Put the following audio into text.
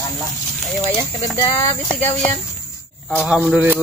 Ayo wayah kadada bisi gawian. Alhamdulillah.